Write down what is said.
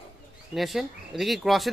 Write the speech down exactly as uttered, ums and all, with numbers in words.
নিয়ে আসেন। এটা কি ক্রসের?